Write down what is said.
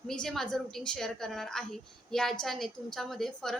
मी जे माझं routine share करणार आहे याच्याने तुमच्यामध्ये फरक.